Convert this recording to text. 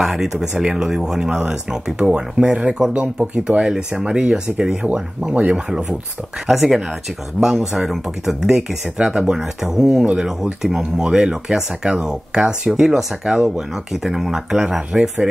Pajarito que salía en los dibujos animados de Snoopy. Pero bueno, me recordó un poquito a él ese amarillo, así que dije, bueno, vamos a llamarlo Woodstock. Así que nada, chicos, vamos a ver un poquito de qué se trata. Bueno, este es uno de los últimos modelos que ha sacado Casio y lo ha sacado, bueno, aquí tenemos una clara referencia.